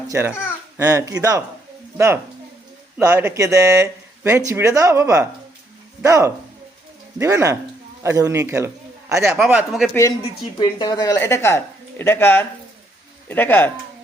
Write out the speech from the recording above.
বাচ্চারা। হ্যাঁ, কি দাও দাও দাও, এটা কে দেয়? পেন ছিবড়ে দাও বাবা, দাও, দিবে না? আচ্ছা, উনি খেলো। আচ্ছা বাবা, তোমাকে পেন দিচ্ছি, পেনটা কোথায় গেল? এটা কার? এটা কার? এটা কার?